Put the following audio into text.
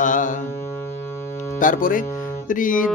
তারপরে রি।